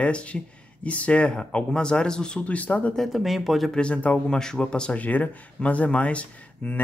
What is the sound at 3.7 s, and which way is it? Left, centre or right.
Speech, centre.